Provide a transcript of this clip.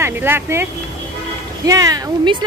हामी लाग्ने। यहाँ मिसले।